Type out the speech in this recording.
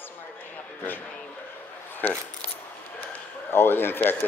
Smart to have them Good. trained. Good. Oh, in fact,